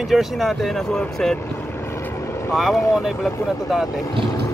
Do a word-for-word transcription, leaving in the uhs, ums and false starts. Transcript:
Yung jersey natin, as what I've said, uh, ewan ko na i-vlog ko na to dati.